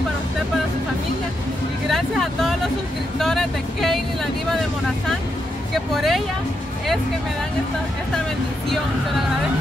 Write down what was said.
Para usted, para su familia. Y gracias a todos los suscriptores de Keyli, la diva de Morazán, que por ella es que me dan esta bendición. Se lo agradezco.